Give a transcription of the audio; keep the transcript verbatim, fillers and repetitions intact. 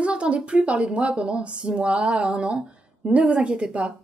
Vous entendez plus parler de moi pendant six mois, un an, ne vous inquiétez pas.